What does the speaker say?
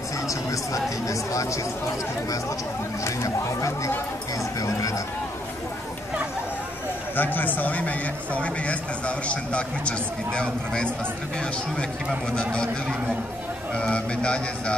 Će veslati veslači Sportskog veslačkog udruženja Pobednik iz Beograda. Dakle, sa ovime jeste završen takmičarski deo prvenstva Srbije. Još uvek imamo da dodelimo medalje za